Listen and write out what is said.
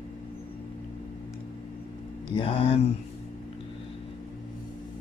Yan.